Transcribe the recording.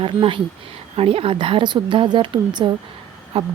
नाही. आणि आधारसुद्धा जर तुमचं.